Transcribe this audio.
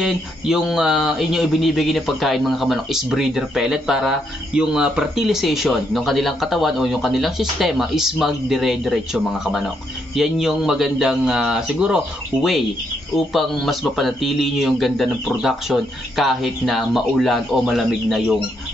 Yung inyong ibinibigay na pagkain, mga kamanok, is breeder pellet para yung fertilization ng kanilang katawan o yung kanilang sistema is magdire-diretso, mga kamanok. Yan yung magandang siguro way upang mas mapanatili nyo yung ganda ng production kahit na maulan o malamig na yung